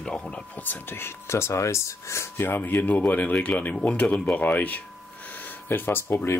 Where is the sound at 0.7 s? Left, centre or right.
Left.